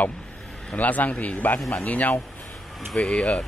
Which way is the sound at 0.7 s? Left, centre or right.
Left.